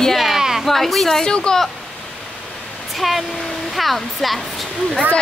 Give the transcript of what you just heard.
Yeah. Right, and we've still got £10 left. Ooh, wow.